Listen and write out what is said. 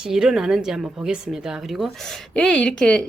일어나는지 한번 보겠습니다. 그리고 왜 이렇게